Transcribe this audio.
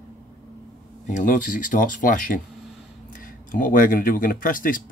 And you'll notice it starts flashing. And what we're going to do, we're going to press this